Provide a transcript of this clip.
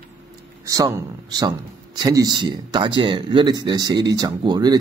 上上前几期搭建 Reality 的协议里讲过，Reality。